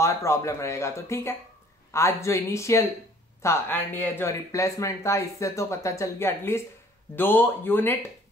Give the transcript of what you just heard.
और प्रॉब्लम रहेगा। तो ठीक है, आज जो इनिशियल था एंड ये जो रिप्लेसमेंट था, इससे तो पता चल गया at least 2 unit.